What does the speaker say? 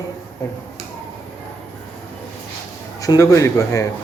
সুন্দর করে লিখো, হ্যাঁ।